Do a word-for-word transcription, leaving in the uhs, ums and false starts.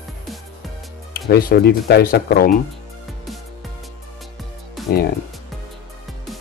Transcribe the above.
Okay, so dito tayo sa Chrome. Ayan.